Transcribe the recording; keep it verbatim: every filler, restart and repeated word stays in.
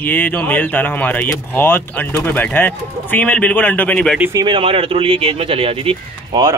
ये जो मेल था ना हमारा, ये बहुत अंडों पे बैठा है। फीमेल बिल्कुल अंडों पे नहीं बैठी, फीमेल हमारे अर्तुगरुल के केज में चले जाती थी। और।